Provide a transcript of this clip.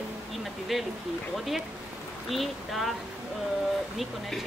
imati veliki odjek i da niko neće.